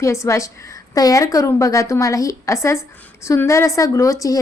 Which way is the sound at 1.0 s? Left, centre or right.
Left.